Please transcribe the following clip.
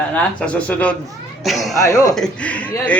Na? Sa susunod. Ayo. Yan.